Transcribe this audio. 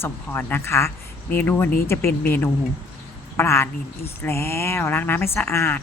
สมพรนะคะ เมนูวันนี้จะเป็นเมนู ปลานิลอีกแล้วล้างน้ำให้สะอาด